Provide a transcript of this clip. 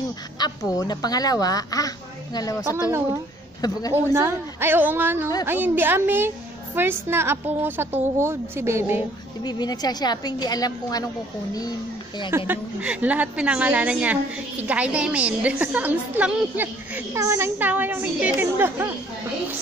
Apo na pangalawa, pangalawa sa Pangalawa? tuhod. Pangalawa. Una? Ay, oo nga, no. Ay, hindi, ami. First na apo sa tuhod, si Bebe. Oo. Si Bibi nagsha-shopping, di alam kung anong kukunin. Kaya ganun. Lahat pinangalanan niya. Si Guy Diamond. Ang slang niya. Tawa ng tawa yung nagtitinda.